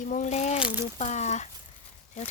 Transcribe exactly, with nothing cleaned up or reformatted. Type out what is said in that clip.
โมงแลงอยู่ป่า